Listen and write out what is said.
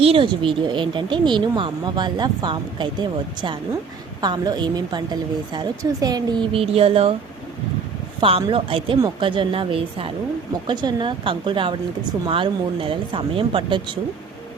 ఈరోజు వీడియో ఏంటంటే నేను మా అమ్మ వాళ్ళ ఫామ్కి అయితే వచ్చాను. ఫామ్లో ఏమేం పంటలు వేశారో చూసేయండి ఈ వీడియోలో. ఫామ్లో అయితే మొక్కజొన్న వేశారు. మొక్కజొన్న కంకులు రావడానికి సుమారు 3 నెలల సమయం పట్టొచ్చు.